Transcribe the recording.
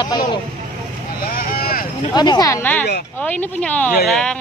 Apa ini? Oh, di sana. Oh, ini punya orang.